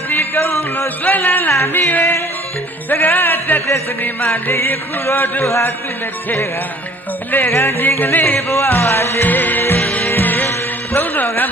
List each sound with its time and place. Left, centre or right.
0.1 s music: left
1.5 s music: left
1.7 s music: left
4.5 s music: left
7.4 s music: left
7.8 s music: left
8.4 s music: left
9.2 s music: left